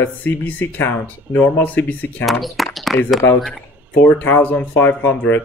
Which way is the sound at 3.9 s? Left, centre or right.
Left.